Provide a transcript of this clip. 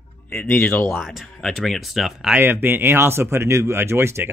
It needed a lot to bring it up to snuff. I have been, and also put a new joystick.